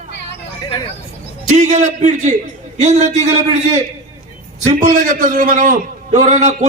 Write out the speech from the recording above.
తీగల బ్రిడ్జి. ఏంద్ర తీగల బ్రిడ్జి? సింపుల్ గా చెప్తా చూడు, మనం ఎవరైనా.